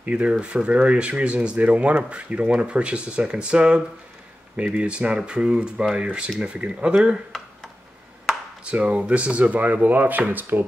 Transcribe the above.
Either for various reasons, they don't want to, you don't want to purchase the second sub. Maybe it's not approved by your significant other. So this is a viable option. It's built